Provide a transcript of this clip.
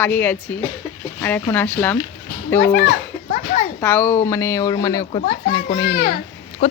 আগে গেছি আর এখন আসলাম, তো তাও মানে ওর মানে কোনো ই নেই।